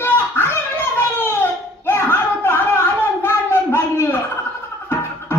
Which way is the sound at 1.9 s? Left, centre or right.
Left.